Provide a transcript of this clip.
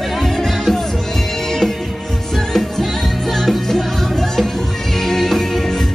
Sometimes I'm a drama queen.